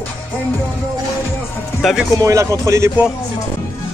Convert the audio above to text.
T'as vu comment il a contrôlé les poids?